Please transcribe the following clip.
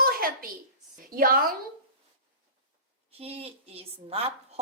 Happy. Young. He is not.